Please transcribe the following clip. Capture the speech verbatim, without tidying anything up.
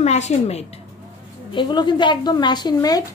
Machine made, এগুলো কিন্তু একদম মেশিন মেড।